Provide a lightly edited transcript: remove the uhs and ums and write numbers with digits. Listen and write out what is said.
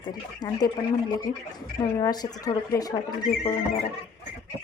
तरी. आणि ते पण म्हणले की नवीन वर्षाचं थोडं फ्रेश वाटेल, घे करून जरा.